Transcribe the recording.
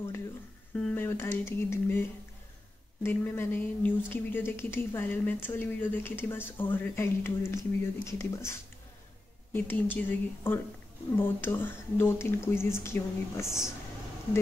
और मैं बता रही थी कि दिन में मैंने न्यूज़ की वीडियो देखी थी, वायरल मैथ्स वाली वीडियो देखी थी बस, और एडिटोरियल की वीडियो देखी थी बस। ये तीन चीज़ें की, और बहुत 2-3 क्विज़ की होंगी बस।